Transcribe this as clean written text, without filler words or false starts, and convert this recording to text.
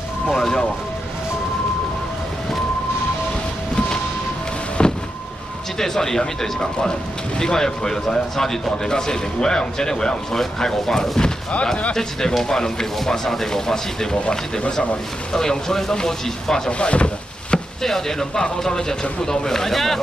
莫来遮我。这块蒜梨啥物块是仝款的，你看伊皮就知影，差伫大块佮细块，有的用煎的，有的用炊，开500落。来，这一块500，两块500，三块500，四块500，这块阁送予你。当用炊拢无钱，百上百用啦。这后一个200块，上面钱全部都没有了。